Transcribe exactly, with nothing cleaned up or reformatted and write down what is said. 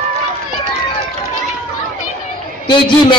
K G.